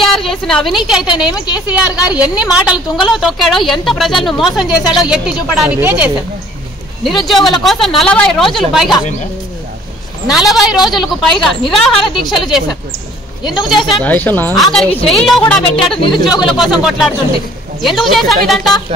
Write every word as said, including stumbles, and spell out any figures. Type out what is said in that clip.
చేసిన అవినీతి అయితేనేమి, కేసీఆర్ గారు ఎన్ని మాటలు తుంగలో తొక్కాడో, ఎంత ప్రజలను మోసం చేశాడో ఎత్తి చూపడానికే చేశారు. నిరుద్యోగుల కోసం నలభై రోజులు పైగా నలభై రోజులకు పైగా నిరాహార దీక్షలు చేశారు. ఎందుకు చేశారు? ఆఖరికి జైల్లో కూడా పెట్టాడు నిరుద్యోగుల కోసం కొట్లాడుతుంటే. ఎందుకు చేశాం ఇదంతా?